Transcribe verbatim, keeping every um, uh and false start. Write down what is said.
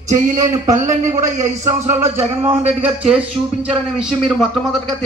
చేయలేని పనులన్నీ కూడా ఈ ఐదు సంవత్సరాల్లో జగన్మోహన్ రెడ్డి గారు చేసి చూపించారనే విషయం మీరు మొట్టమొదటిగా.